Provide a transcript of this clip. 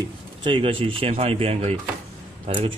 这一个先放一边，可以把这个。